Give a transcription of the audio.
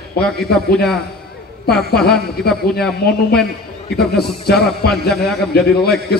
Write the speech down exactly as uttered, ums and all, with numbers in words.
Maka kita punya tatahan, kita punya monumen, kita punya sejarah panjang yang akan menjadi legacy.